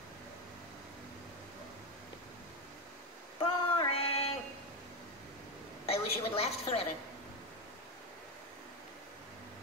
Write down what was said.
Boring. I wish it would last forever.